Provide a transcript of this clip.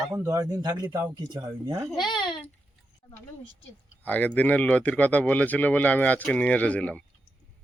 এখন 10 দিন থাকলে তাও কিছু হয়নি। হ্যাঁ। হ্যাঁ, ভালো মিষ্টি। আগের দিনের লতির কথা বলেছিল বলে আমি আজকে নিয়ে এসেছিলাম।